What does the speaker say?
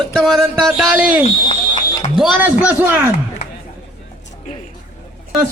ಉತ್ತಮವಾದಂತಹ ದಾಳಿ, ಬೋನಸ್ +1.